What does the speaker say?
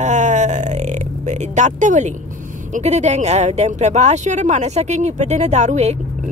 දත්ත වලින්. මොකද දැන් ප්‍රභාස්වර මනසකින් ඉපදෙන දරුවෙක්.